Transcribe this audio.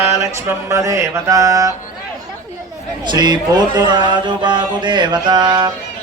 లక్ష్మమ్మ దేవత, శ్రీ పోతురాజు బాబు దేవత.